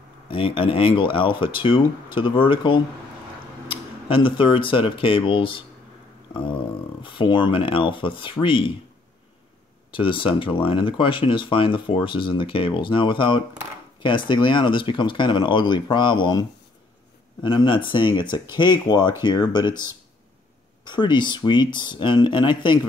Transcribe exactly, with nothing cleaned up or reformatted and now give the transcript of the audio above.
an angle alpha two to the vertical. And the third set of cables uh, form an alpha three to the center line. And the question is, find the forces in the cables. Now, without Castigliano, this becomes kind of an ugly problem. And I'm not saying it's a cakewalk here, but it's pretty sweet, and, and I think